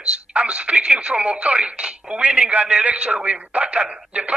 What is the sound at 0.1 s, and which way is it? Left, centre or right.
A woman's voice, right.